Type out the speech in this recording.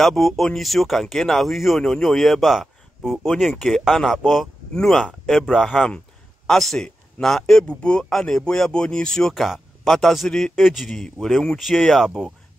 Ya bụ onyeisi ụka nke na-ahụ ihe onyonyo ya ebe a bụ onye nke a na-akpọ Noah Abraham. A sị na ebubo a na-ebo ya bụ onye isi ụka kpataziri ejiri were nwụchie ya bụ.